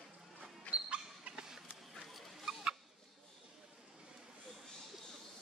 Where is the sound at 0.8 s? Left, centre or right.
Right.